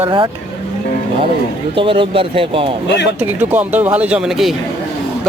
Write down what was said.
হাট? ভালো, তবে রোববার থেকে কম। রোববার থেকে একটু কম, তবে ভালোই জমে নাকি?